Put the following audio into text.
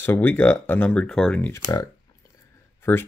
So we got a numbered card in each pack. First